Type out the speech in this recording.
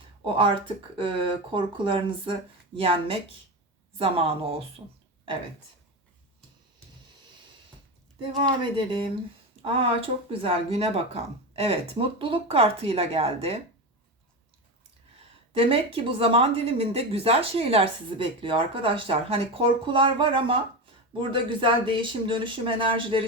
O artık korkularınızı yenmek zamanı olsun. Evet. Devam edelim. Aa, çok güzel, güne bakan. Evet, mutluluk kartıyla geldi. Demek ki bu zaman diliminde güzel şeyler sizi bekliyor arkadaşlar. Hani korkular var ama burada güzel değişim dönüşüm enerjileri.